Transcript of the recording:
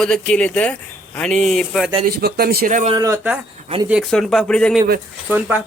मोदक केले तर. आणि त्या दिवशी फक्त मी शिरा बनवला होता आणि ते एक सोनपापडीचा मी सोनपापडी.